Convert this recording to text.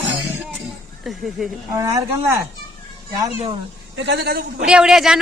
அவன் நான் இருக்கேன்ல, யாரும் தேவை. கதை கதை. உடியா உடியா ஜானு.